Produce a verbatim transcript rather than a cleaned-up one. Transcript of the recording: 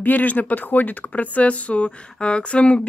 Бережно подходит к процессу, к своему.